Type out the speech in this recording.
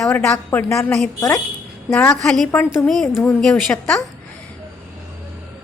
त्यावर डाग पडणार नाहीत परत. नळाखाली पण तुम्ही धुवून घेऊ शकता.